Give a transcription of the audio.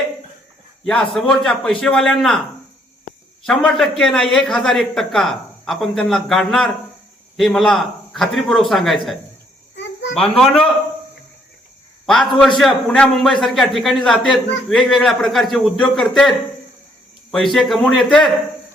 या समोरच्या पैसेवाल्यांना 100% नाही, 1001% आपण त्यांना गाडणार, हे मला खात्रीपूर्वक सांगायचं आहे. बांधवांनो, 5 वर्ष पुण्या मुंबईसारख्या ठिकाणी जातेत, वेगवेगळ्या प्रकारचे उद्योग करतेत, पैसे कमवून येतेत.